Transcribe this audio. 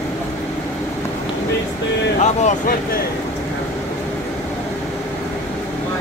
Vamos, suerte.